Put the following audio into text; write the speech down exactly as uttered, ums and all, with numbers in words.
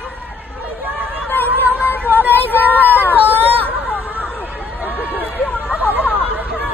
北京微博，北京微博，好不好？